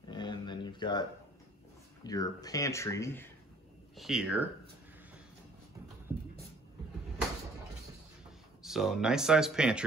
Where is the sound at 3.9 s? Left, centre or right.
Centre.